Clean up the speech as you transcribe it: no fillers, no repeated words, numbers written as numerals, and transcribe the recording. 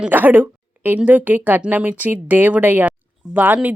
గాడు ఇందుకి కట్నమిచ్చి దేవుడయ్యాడు. వాణ్ణి.